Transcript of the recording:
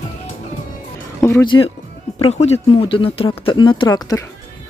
Вроде проходит мода на трактор.